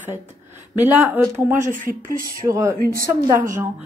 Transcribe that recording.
Fait. Mais là, pour moi, je suis plus sur une somme d'argent.